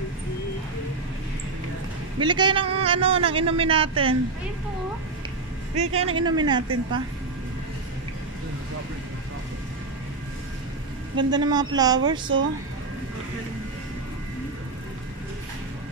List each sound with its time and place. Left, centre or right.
2.1 s a man's voice: centre
6.0 s a man's voice: centre
11.1 s a man's voice: centre